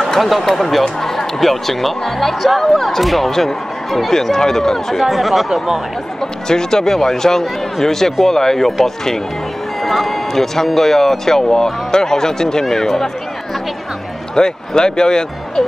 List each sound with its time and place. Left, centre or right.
0.0 s speech: centre
3.3 s speech: centre
5.0 s speech: centre
6.4 s speech: centre
9.8 s speech: centre
14.3 s speech: left